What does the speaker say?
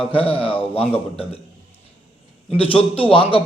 வாங்கப்பட்டது. இந்த சொத்து வாங்க.